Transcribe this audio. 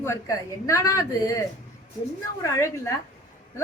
ஒர்க்க என்னன்னா அது என்ன ஒரு அழகு இல்ல.